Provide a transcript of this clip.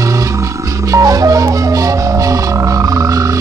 (no speech)